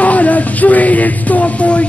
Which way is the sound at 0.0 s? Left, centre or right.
Left.